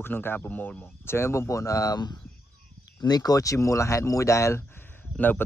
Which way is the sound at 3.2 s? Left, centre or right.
Left.